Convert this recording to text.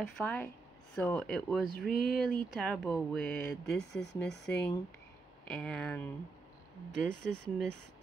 So it was really terrible where this is missing and this is